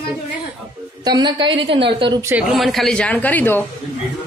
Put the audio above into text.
તમને કઈ રીતે નડતરરૂપ છે એટલું મને ખાલી જાણ કરી દો.